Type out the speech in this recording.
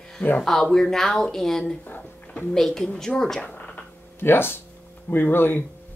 Yeah. We're now in Macon, Georgia. Yes, we really.